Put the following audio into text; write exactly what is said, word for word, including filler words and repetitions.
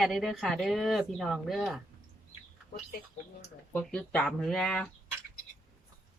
ได้เด้อค่ะเด้อพี่น้องเด้อ กดติดตามให้แน่